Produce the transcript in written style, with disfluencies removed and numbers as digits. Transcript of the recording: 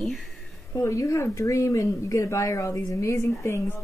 Well, you have Dream and you get to buy her all these amazing things.